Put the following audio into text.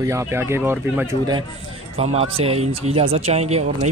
यहाँ पे आगे और भी मौजूद हैं, तो हम आपसे इनकी इजाज़त चाहेंगे और नई।